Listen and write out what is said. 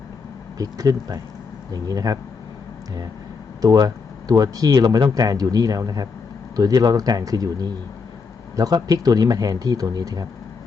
พลิกขึ้นไปอย่างนี้นะครับ นะตัวที่เราไม่ต้องการอยู่นี่แล้วนะครับ ตัวที่เราต้องการคืออยู่นี่ แล้วก็พลิกตัวนี้มาแทนที่ตัวนี้นะครับ